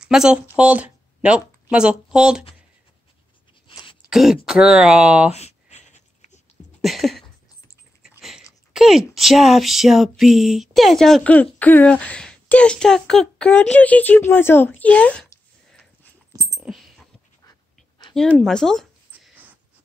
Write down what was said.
Muzzle, hold. Nope. Muzzle, hold. Good girl. Good job, Shelby. That's a good girl. That's a good girl. Look at you, muzzle. Yeah? Yeah, muzzle?